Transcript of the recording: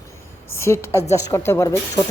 Seat adjust করতে পারবে ছোট।